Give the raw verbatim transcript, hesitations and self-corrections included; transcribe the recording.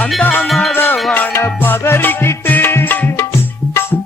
அந்த மாதவான பதறிக்கிட்டு.